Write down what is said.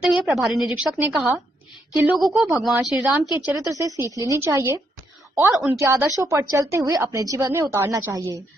हुए प्रभारी निरीक्षक ने कहा कि लोगों को भगवान श्री राम के चरित्र से सीख लेनी चाहिए और उनके आदर्शों पर चलते हुए अपने जीवन में उतारना चाहिए।